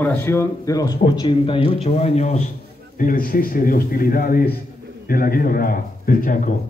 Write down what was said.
Conmemoración de los 88 años del cese de hostilidades de la Guerra del Chaco.